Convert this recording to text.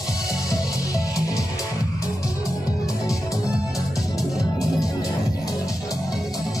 (no speech)